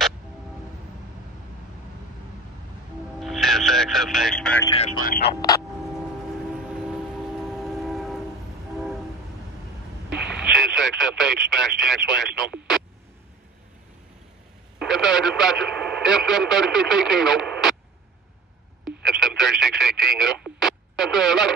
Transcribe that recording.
CSX FH, dispatch Jackson National. CSX FH, dispatch Jackson National. Yes, sir, dispatcher. F73618, over. F73618, go. Yes, sir. I'd like